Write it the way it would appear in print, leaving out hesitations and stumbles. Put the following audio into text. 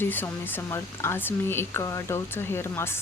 श्री स्वामी समर्थ. आज मी एक डवचं hair mask.